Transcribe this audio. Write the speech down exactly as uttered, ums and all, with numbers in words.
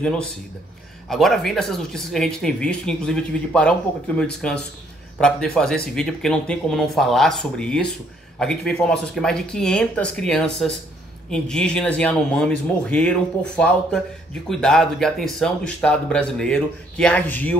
Genocida. Agora, vendo essas notícias que a gente tem visto, que inclusive eu tive de parar um pouco aqui o meu descanso para poder fazer esse vídeo, porque não tem como não falar sobre isso. A gente vê informações que mais de quinhentas crianças indígenas e Yanomamis morreram por falta de cuidado, de atenção do Estado brasileiro, que agiu.